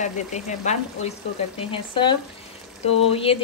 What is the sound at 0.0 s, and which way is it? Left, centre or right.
A woman's voice, centre.